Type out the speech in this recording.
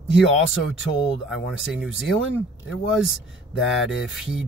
He also told, I want to say New Zealand, it was, that if he